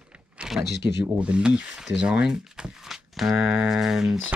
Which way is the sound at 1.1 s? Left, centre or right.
Centre.